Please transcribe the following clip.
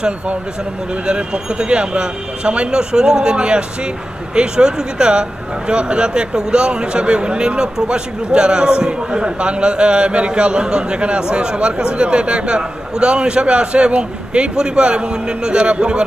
Foundation মৌলভীবাজারের পক্ষ থেকে আমরা সামান্য সহযোগিতা নিয়ে আসছি। এই সহযোগিতা যাতে একটা উদাহরণ হিসাবে অন্যান্য প্রবাসী গ্রুপ যারা আছে, বাংলা, আমেরিকা, লন্ডন যেখানে আছে, সবার কাছে যাতে এটা একটা উদাহরণ হিসাবে আসে এবং এই পরিবার এবং অন্যান্য যারা পরিবার।